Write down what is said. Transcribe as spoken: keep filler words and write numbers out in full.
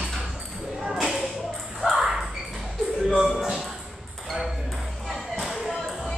Three love.